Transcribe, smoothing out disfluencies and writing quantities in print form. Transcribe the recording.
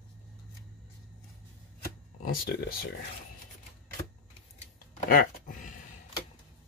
Let's do this here. All right.